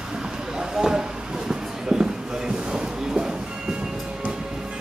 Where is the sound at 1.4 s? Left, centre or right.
Centre.